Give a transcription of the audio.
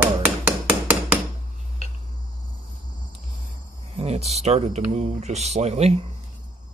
Hard. And it started to move just slightly.